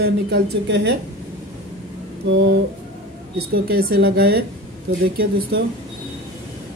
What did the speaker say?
निकल चुके हैं। तो इसको कैसे लगाए तो देखिए दोस्तों।